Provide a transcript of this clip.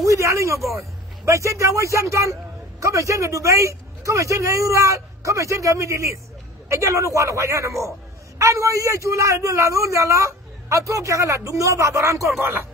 Wi̱i̱ diaal inyɔ gɔɔy. Bɛ ce̱tkɛ Washington, kä bɛ ce̱tkɛ Dubai, kä bɛ ce̱tkɛ Israel, kä bɛ ce̱tkɛ Middle East. Ɛ jɛn lɔt kual kuany ɛn ɛmɔ. Ɛn ɣöö Yecu la ɛ duel lath ɣöö nhial a thuɔ̱k cɛ kɛ lat duŋni ɣöö ba dhɔran kɔn kɔn lat.